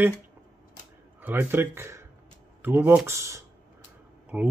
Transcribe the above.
Electric, Toolbox,